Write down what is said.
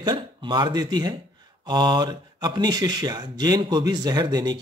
कर मार देती है और अपनी शिष्या जेन को भी जहर देने की।